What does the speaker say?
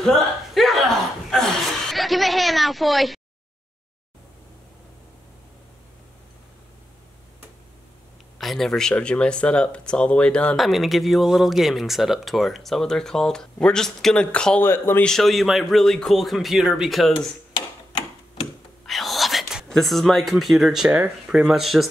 Give it here, Malfoy. I never showed you my setup. It's all the way done. I'm going to give you a little gaming setup tour. Is that what they're called? We're just going to call it, let me show you my really cool computer because I love it. This is my computer chair. Pretty much just